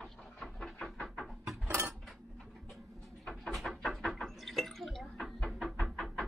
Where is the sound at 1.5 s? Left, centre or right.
Right.